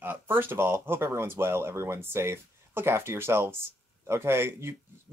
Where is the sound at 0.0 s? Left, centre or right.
Right.